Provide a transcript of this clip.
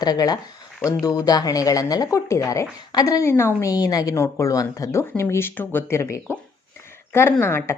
ಒಂದು ಉದಾಹರಣೆಗಳನ್ನೆಲ್ಲ ಕೊಟ್ಟಿದ್ದಾರೆ. ಅದರಲ್ಲಿ ನಾವು ಮೇಯ್ನಾಗಿ ನೋಡಿಕೊಳ್ಳುವಂಥದ್ದು ನಿಮಗಿಷ್ಟು ಗೊತ್ತಿರಬೇಕು. ಕರ್ನಾಟಕ.